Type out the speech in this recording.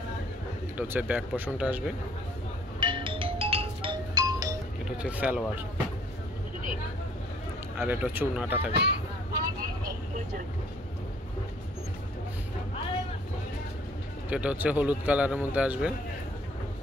এটা হচ্ছে ব্যাক পোর্শনটা আসবে, এটা হচ্ছে সালোয়ার, আর এটা হচ্ছে ওড়নাটা থাকবে। তো এটা হচ্ছে হলুদ কালারের মধ্যে আসবে।